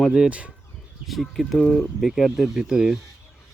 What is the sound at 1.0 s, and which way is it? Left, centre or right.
Speech, centre.